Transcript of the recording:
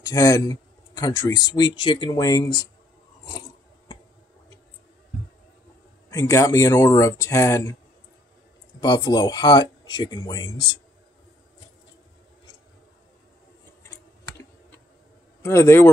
10 country sweet chicken wings and got me an order of 10 buffalo hot chicken wings. They were